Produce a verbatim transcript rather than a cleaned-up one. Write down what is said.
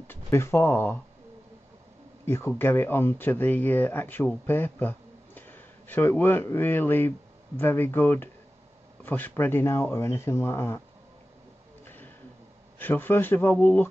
Before you could get it onto the uh, actual paper. So it weren't really very good for spreading out or anything like that. So first of all, we'll look